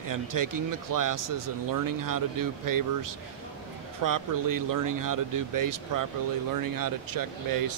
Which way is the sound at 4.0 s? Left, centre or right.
Right.